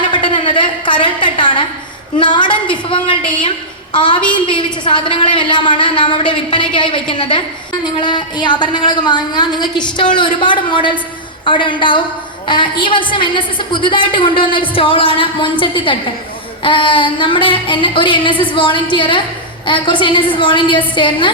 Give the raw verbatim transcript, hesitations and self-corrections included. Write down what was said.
പ്രധാനപ്പെട്ടതെന്നത് കരൾത്തട്ടാണ്. നാടൻ വിഭവങ്ങളുടെയും ആവിയിൽ വേവിച്ച സാധനങ്ങളുമെല്ലാമാണ് നാം അവിടെ വിൽപ്പനയ്ക്കായി വയ്ക്കുന്നത്. നിങ്ങൾ ഈ ആഭരണങ്ങളൊക്കെ വാങ്ങുക. നിങ്ങൾക്ക് ഇഷ്ടമുള്ള ഒരുപാട് മോഡൽസ് അവിടെ ഉണ്ടാവും. ആ, ഈ വർഷം N S S പുതുതായിട്ട് കൊണ്ടുവന്ന ഒരു സ്റ്റോളാണ് മൊഞ്ചത്തി തട്ട്. ആ, നമ്മുടെ എൻ- ഒരു N S S volunteer, കുറച്ച് N S S volunteers ചേർന്ന്.